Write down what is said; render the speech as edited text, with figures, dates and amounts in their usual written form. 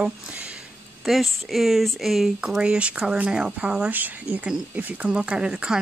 This is a grayish color nail polish. You can, if you can look at it, it kind